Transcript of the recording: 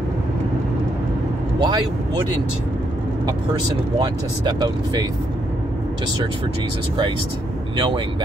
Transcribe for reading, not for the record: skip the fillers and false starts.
Why wouldn't a person want to step out in faith to search for Jesus Christ, knowing that